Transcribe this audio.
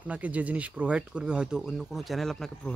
আপনাকে যে জিনিস প্রোভাইড করবে হয়তো অন্য কোনো চ্যানেল আপনাকে।